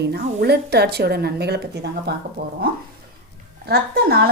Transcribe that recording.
அப்படின்னா உலர் திராட்சையோட நன்மைகளை பற்றி தாங்க பார்க்க போகிறோம். ரத்த நாள.